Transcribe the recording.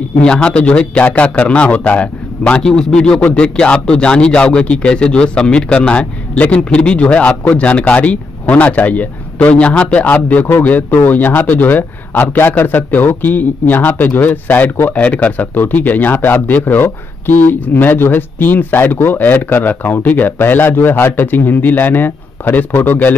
यहाँ पे जो है क्या क्या करना होता है। बाकी उस वीडियो को देख के आप तो जान ही जाओगे कि कैसे जो है सबमिट करना है, लेकिन फिर भी जो है आपको जानकारी होना चाहिए। तो यहाँ पे आप देखोगे तो यहाँ पे जो है आप क्या कर सकते हो कि यहाँ पे जो है साइड को ऐड कर सकते हो, ठीक है। यहाँ पे आप देख रहे हो कि मैं जो है 3 साइड को ऐड कर रखा हूँ, ठीक है। पहला जो है heart touching Hindi line है, fresh photo gallery.